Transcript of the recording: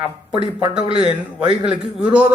அப்படிப்பட்டவர்களின் வழிகளுக்கு விரோத.